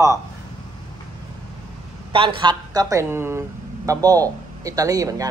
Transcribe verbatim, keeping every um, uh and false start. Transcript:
ก้านคลัตช์ก็เป็น Brembo อิตาลีเหมือนกัน